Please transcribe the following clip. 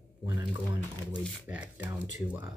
When I'm going all the way back down to